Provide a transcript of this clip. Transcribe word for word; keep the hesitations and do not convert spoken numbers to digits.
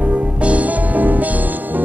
(no speech)